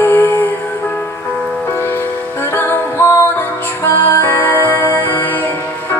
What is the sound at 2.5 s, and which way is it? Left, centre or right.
Music, left.